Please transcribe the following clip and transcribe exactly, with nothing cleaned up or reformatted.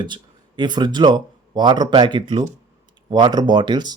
ఈ ఫ్రిడ్జ్లో వాటర్ ప్యాకెట్లు, వాటర్ బాటిల్స్.